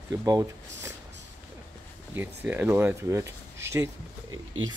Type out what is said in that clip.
Gebaut, jetzt erneuert wird, steht. Ich.